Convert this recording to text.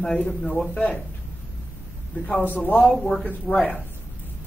Made of no effect, because the law worketh wrath.